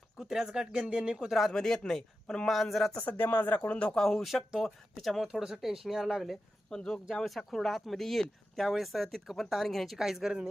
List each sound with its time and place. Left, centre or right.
0.2 s speech: centre
1.3 s speech: centre
1.5 s speech: centre
2.5 s speech: centre
3.0 s speech: left
3.2 s speech: left
3.7 s speech: left
3.9 s speech: centre
4.2 s speech: centre
5.3 s speech: centre
6.7 s speech: centre
7.3 s speech: centre
10.0 s speech: centre